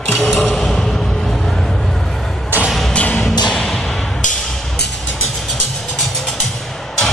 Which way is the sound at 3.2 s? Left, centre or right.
Centre.